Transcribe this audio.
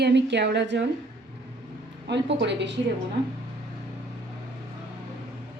আমি কেওড়া জল অল্প করে, বেশি দেবো না।